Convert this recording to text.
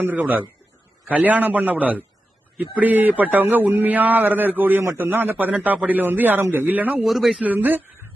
கூடாது, கல்யாணம் பண்ணக்கூடாது. இப்படிப்பட்டவங்க உண்மையா விரதம் இருக்கக்கூடிய மட்டும்தான் அந்த 18ஆம் படியில வந்து ஏற முடியும். இல்லைன்னா ஒரு வயசுல இருந்து